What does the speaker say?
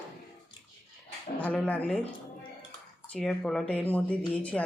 ভালো লাগলে চিড়ের পোলাওটা এর মধ্যে দিয়েছি।